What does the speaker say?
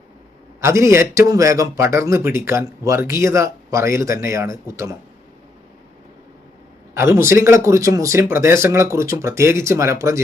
അതിന് ഏറ്റവും വേഗം പടർന്നു പിടിക്കാൻ വർഗീയത പറയൽ തന്നെയാണ് ഉത്തമം. അത് മുസ്ലിങ്ങളെക്കുറിച്ചും മുസ്ലിം പ്രദേശങ്ങളെക്കുറിച്ചും പ്രത്യേകിച്ച് മലപ്പുറം.